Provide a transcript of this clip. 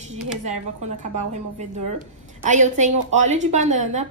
De reserva quando acabar o removedor. Aí eu tenho óleo de banana.